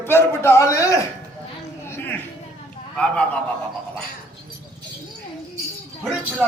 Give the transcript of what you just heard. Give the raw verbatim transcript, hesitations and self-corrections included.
எப்பேற்பட்ட ஆளு. வா, வா, வா, வா, வா, வா, வா.